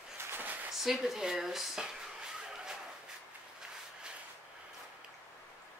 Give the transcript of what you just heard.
Sweet potatoes.